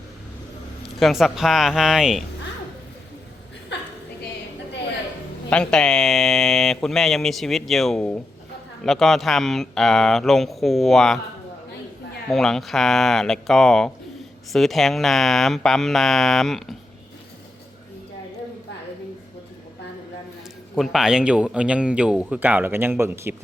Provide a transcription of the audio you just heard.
เครื่องซักผ้าให้ ตั้งแต่คุณแม่ยังมีชีวิตอยู่ แล้วก็ทำโรงครัว มุงหลังคา แล้วก็ซื้อแท็งก์น้ำ ปั๊มน้ำ ดีใจเด้อคุณป้าเอ้ย ยังบ่ถิ่มบ่ปะลูกหลานนะ คุณป้ายังอยู่ ยังอยู่คือเก่า แล้วก็ยังเบิ่งคลิป